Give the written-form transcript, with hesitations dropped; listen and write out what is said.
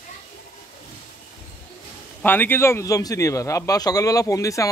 পানি কি জমছে নি এবার? আব্বা সকালবেলা ফোন দিছে।